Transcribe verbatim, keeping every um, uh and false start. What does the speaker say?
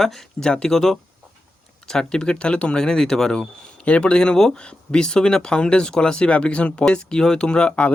জাতিগত সার্টিফিকেট তাহলে তোমরা এখানে দিতে পারো। এরপর দেখে নেবো বিশ্ববীণা foundation scholarship application process, কীভাবে তোমরা।